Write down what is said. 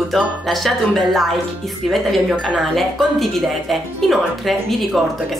Lasciate un bel like, iscrivetevi al mio canale, condividete. Inoltre vi ricordo che